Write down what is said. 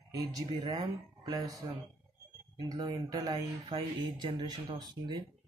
8 GB RAM plus ఇందులో Intel i5 8 జనరేషన్తో వస్తుంది.